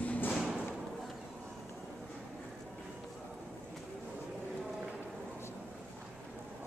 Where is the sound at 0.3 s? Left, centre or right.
Centre.